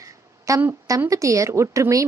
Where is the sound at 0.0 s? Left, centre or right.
Right.